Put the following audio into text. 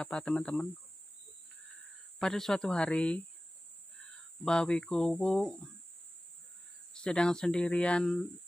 Apa teman-teman? Pada suatu hari, Bawi Kuwu sedang sendirian.